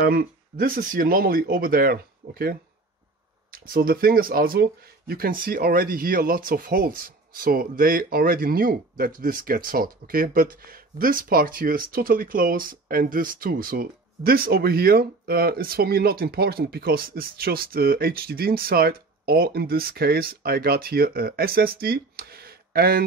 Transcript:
This is here normally over there, okay? So the thing is also, you can see already here lots of holes. So they already knew that this gets hot, okay? But this part here is totally closed and this too. So this over here is for me not important because it's just HDD inside, or in this case, I got here a SSD. And